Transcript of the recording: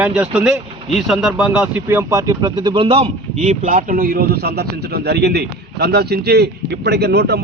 చేస్తుంది. ఈ సందర్భంగా సిపిఎం పార్టీ ప్రతినిధి బృందం ఈ ప్లాట్ను ఈరోజు సందర్శించడం జరిగింది. సందర్శించి ఇప్పటికే 100.